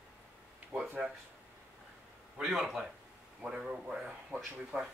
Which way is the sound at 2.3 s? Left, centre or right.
Centre.